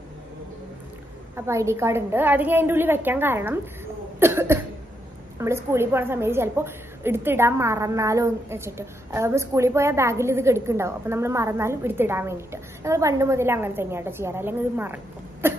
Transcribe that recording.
അപ്പോൾ ID card ഉണ്ട്. അത് ഞാൻ അതിന്റെ ഉള്ളിൽ വെക്കാൻ കാരണം നമ്മൾ സ്കൂളിൽ പോണ സമയത്ത് ചിലപ്പോൾ എടുത്തിടാൻ മറന്നാലോ എന്ന് വെച്ചിട്ട്, അപ്പോൾ സ്കൂളിൽ പോയാൽ ബാഗിൽ ഇത് കെടുക്കുന്നുണ്ടാവും. അപ്പോൾ നമ്മൾ മറന്നാലും എടുത്തിടാൻ വേണ്ടിയിട്ട് ഞങ്ങൾ പണ്ട് മുതൽ അങ്ങനെ തന്നെയാണ് ചെയ്യാറ്, അല്ലെങ്കിൽ ഇത് മറക്കും.